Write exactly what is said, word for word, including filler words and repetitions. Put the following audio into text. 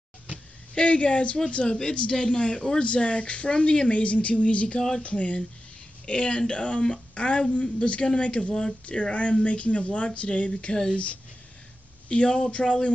Hey guys, what's up? It's Dead Knight or Zach from the Amazing Too Easy C O D Clan. And um, I was gonna make a vlog, or I am making a vlog today because y'all probably